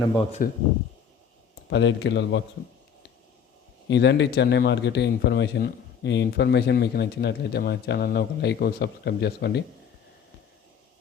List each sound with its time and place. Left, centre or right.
0.2 s speech: left
1.7 s speech: left
3.8 s speech: left